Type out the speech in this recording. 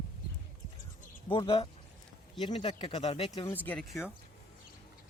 Burada 20 dakika kadar beklememiz gerekiyor.